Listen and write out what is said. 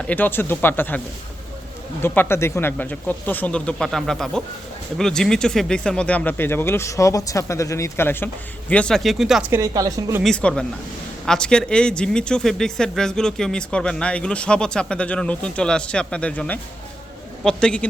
এটা হচ্ছে দোপাট্টা থাকবে। দোপাট্টা দেখুন একবার যে কত সুন্দর দোপাট্টা আমরা পাবো। এগুলো জিমিচু ফেব্রিক্সের মধ্যে আমরা পেয়ে যাবো। এগুলো সব হচ্ছে আপনাদের জন্য ঈদ কালেকশন। ভিউয়ার্সরা কেউ কিন্তু আজকের এই কালেকশনগুলো মিস করবেন না। আজকের এই জিম্মিচু ফেব্রিক্সের ড্রেসগুলো কেউ মিস করবেন না। এগুলো সব হচ্ছে আপনাদের জন্য নতুন চলে আসছে আপনাদের জন্য। প্রত্যেকে কিন্তু।